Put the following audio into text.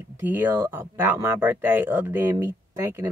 Deal about my birthday other than me thanking the